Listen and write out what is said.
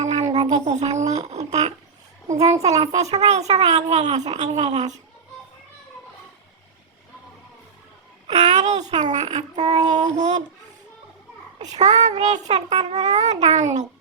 নামবো দেখি সামনে এটা জোন চলে আসছে। সবাই সবাই এক জায়গায় আসো, এক জায়গায় আসো। আরে শালা, এত হেড, সব রেড শট, তারপরেও ডাউন নেই।